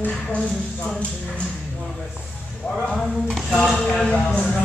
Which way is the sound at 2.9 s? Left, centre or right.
Centre.